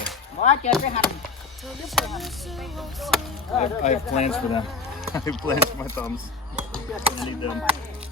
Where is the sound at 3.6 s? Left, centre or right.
Centre.